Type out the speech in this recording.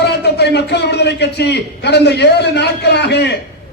போராட்டத்தை மக்கள் விடுதலை கட்சி கடந்த 7 நாட்களாக.